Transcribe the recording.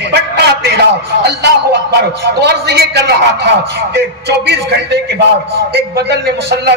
पट्टा तेरा। अल्लाह अकबर। तो अर्ज ये कर रहा था कि 24 घंटे के बाद एक बदल ने मुसल्ला।